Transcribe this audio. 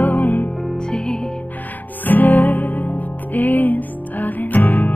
Don't deserve this, darling.